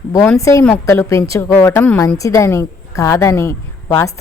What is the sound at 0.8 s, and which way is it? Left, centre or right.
A woman's voice, left.